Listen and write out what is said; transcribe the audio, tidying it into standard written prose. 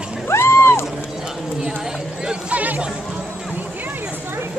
Yeah, you're starting.